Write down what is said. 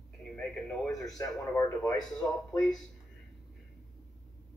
Can you make a noise or set one of our devices off, please?